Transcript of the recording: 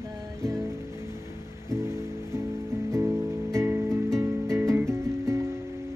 Sayang.